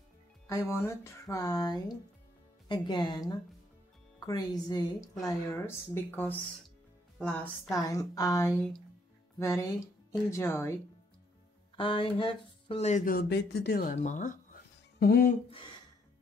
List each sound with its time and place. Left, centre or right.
0.5 s a woman's voice: centre; by 15.3 s left